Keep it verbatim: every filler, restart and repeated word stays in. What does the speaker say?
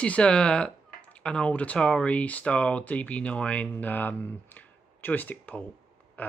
This is a, an old Atari style D B nine um, joystick port.